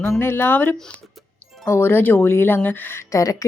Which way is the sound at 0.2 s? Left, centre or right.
Left.